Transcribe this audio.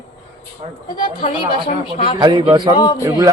থালি বাসন, থালি বাসন এগুলো।